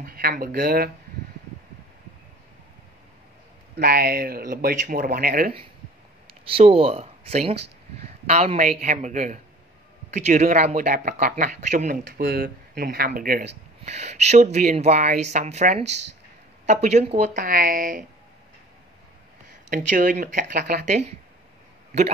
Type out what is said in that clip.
Hamburger ដែលល្បីឈ្មោះរបស់អ្នកឬ? Sure things, I'll make hamburger. គឺជារឿងរ៉ាវមួយដែលប្រាកដណាស់ខ្ញុំនឹងធ្វើនំ hamburgers. Should we invite some friends? តើពួកយើងគួរតែអញ្ជើញមិត្តភក្តិខ្លះៗទេ? Good.